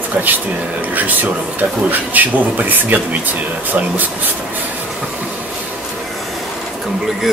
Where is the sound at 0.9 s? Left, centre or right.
Right.